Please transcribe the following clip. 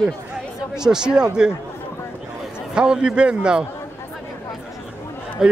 So CL, how have you been though? Are you